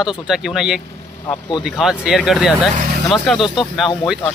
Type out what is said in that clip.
तो सोचा क्यों ना ये आपको दिखा शेयर कर दिया जाए। नमस्कार दोस्तों, मैं हूं मोहित और।